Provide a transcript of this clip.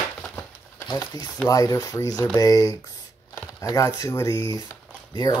Hefty slider freezer bags. I got two of these. They're